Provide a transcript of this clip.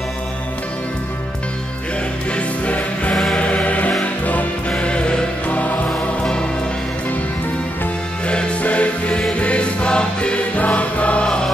Και κλείστε με το πνεύμα και ξεκινήστε απ' την αγάπη.